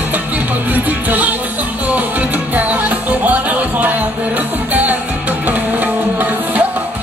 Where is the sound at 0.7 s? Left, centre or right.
Right.